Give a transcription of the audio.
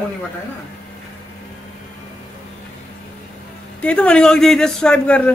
मुनिबाट हैन? त्यही त भनेको, अघि स्वाइप गरेर।